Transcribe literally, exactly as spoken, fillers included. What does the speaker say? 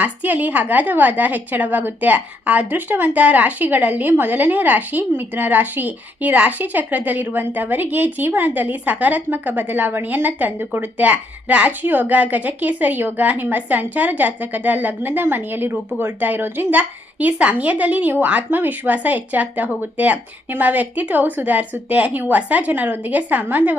ಆಸ್ತಿಯಲ್ಲಿ ಅಗಾಧವಾದ ಹೆಚ್ಚಳವಾಗುತ್ತೆ. ಆ ಅದೃಷ್ಟವಂತ ರಾಶಿಗಳಲ್ಲಿ ಮೊದಲನೇ ರಾಶಿ ಮಿಥುನ ರಾಶಿ. ಈ ರಾಶಿ ಚಕ್ರದಲ್ಲಿರುವಂಥವರಿಗೆ ಜೀವನದಲ್ಲಿ ಸಕಾರಾತ್ಮಕ ಬದಲಾವಣೆಯನ್ನು ತಂದುಕೊಡುತ್ತೆ. ರಾಜಯೋಗ, ಗಜಕೇಸರಿ ಯೋಗ ನಿಮ್ಮ ಸಂಚಾರ ಜಾತಕದ ಲಗ್ನದ ಮನೆಯಲ್ಲಿ ರೂಪುಗೊಳ್ತಾ ಇರೋದ್ರಿಂದ ಈ ಸಮಯದಲ್ಲಿ ನೀವು ಆತ್ಮವಿಶ್ವಾಸ ಹೆಚ್ಚಾಗ್ತಾ ಹೋಗುತ್ತೆ. ನಿಮ್ಮ ವ್ಯಕ್ತಿತ್ವವು ಸುಧಾರಿಸುತ್ತೆ. ನೀವು ಹೊಸ ಜನರೊಂದಿಗೆ ಸಂಬಂಧವನ್ನು.